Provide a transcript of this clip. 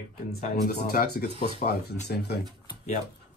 When this Inside as well. attacks, it gets +5, and same thing. Yep.